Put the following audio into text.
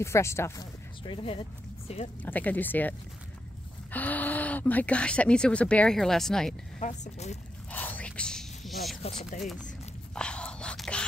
Fresh stuff. Straight ahead. See it? I think I do see it. Oh my gosh, that means there was a bear here last night. Possibly. Holy Last couple days. Oh, look, guys.